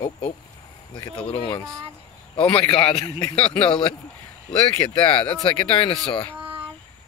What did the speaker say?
Oh, oh, look at the little ones. Oh my God. Oh no, look at that. That's like a dinosaur.